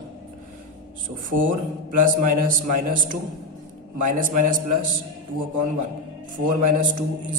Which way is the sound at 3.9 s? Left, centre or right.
Right.